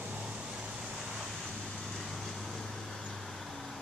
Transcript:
(no speech)